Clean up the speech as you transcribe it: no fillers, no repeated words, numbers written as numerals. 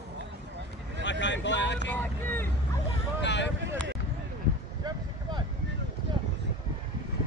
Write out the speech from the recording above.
Okay, bye, Archie. No. Jefferson, come on.